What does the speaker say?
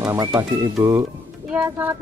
Selamat pagi, Ibu. Iya, selamat.